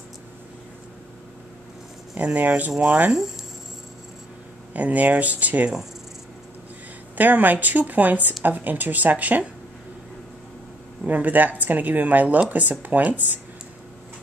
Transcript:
And there's 1, and there's 2. There are my 2 points of intersection. Remember, that's going to give me my locus of points.